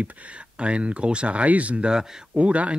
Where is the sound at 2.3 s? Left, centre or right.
Right.